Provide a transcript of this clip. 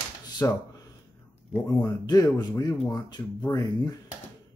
So what we want to do is we want to bring